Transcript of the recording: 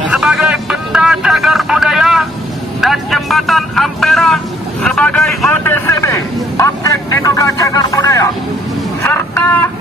Sebagai benda cagar budaya dan Jembatan Ampera sebagai ODCB, objek diduga cagar budaya, serta